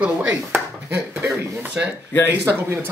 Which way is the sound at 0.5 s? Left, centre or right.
Right.